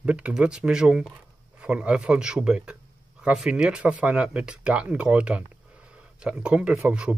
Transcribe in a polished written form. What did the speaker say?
Mit Gewürzmischung von Alfons Schuhbeck. Raffiniert verfeinert mit Gartenkräutern. Das hat ein Kumpel vom Schuhbeck.